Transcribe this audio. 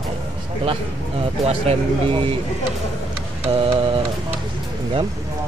Setelah tuas rem di genggam.